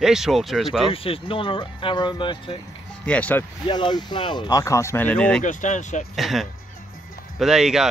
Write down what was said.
It's water as well. Produces non-aromatic Yeah, so yellow flowers. I can't smell anything. In August and September. But there you go.